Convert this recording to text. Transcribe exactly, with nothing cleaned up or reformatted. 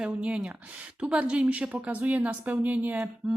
Spełnienia. Tu bardziej mi się pokazuje na spełnienie.